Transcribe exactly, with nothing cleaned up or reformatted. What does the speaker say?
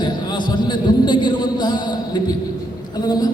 ಆ ಸೊನ್ನೆ ದುಂಡಗಿರುವಂತಹ ಲಿಪಿ ಅಲ್ಲ ನಮ್ಮ.